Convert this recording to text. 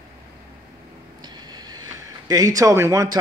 Yeah, he told me one time.